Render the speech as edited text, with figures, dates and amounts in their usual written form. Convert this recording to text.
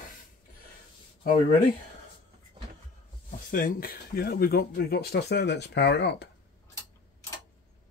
Are we ready? I think, yeah, we've got stuff there. Let's power it up.